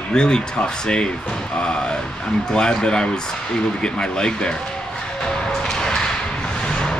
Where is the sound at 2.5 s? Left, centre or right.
Centre.